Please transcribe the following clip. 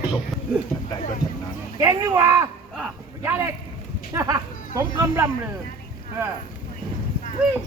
ศพฉันใดก็ฉันนั้น เก่งนี่หว่า ยาเหล็ก สมคำล่ำเลย